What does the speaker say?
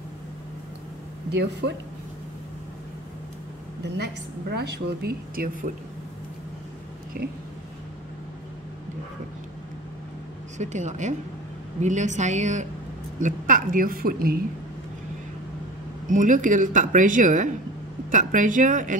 Deer foot. The next brush will be deer foot. Okay. Deer foot. So tengok ya. Bila saya letak deer foot ni, mula kita letak pressure eh. Letak pressure and